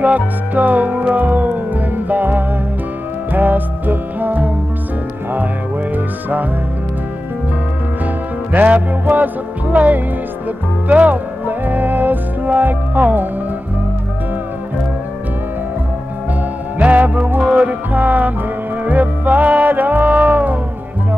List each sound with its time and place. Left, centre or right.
0.0 s music: right
8.5 s music: right
16.7 s music: right